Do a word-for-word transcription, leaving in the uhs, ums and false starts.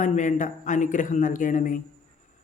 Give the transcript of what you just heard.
വേണ്ട അനുഗ്രഹം നൽകണമേ.